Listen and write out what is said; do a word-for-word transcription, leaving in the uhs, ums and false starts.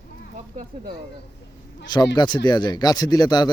সব গাছে দেওয়া যায়। সব গাছে দেওয়া যায়, গাছে দিলে তাড়াতাড়ি।